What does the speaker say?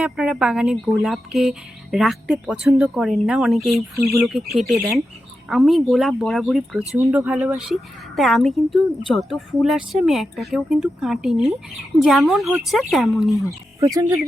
আপনারা বাগানে গোলাপকে রাখতে পছন্দ করেন না, অনেকে এই ফুলগুলোকে কেটে দেন। আমি গোলাপ বরাবরই প্রচণ্ড ভালোবাসি, তাই আমি কিন্তু যত ফুল আসছে আমি একটাকেও কিন্তু কাটিনি, যেমন হচ্ছে তেমনই হচ্ছে। প্রচণ্ড।